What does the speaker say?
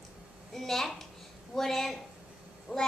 Nick wouldn't let